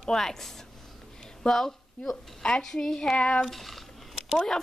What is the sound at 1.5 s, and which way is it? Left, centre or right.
A woman's voice, centre.